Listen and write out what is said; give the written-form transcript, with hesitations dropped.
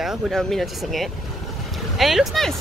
Without me noticing it. And it looks nice.